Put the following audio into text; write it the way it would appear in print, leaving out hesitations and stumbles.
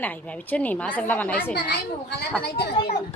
নাই, বুঝছো নি? মাছ এবলা বানাইছে না।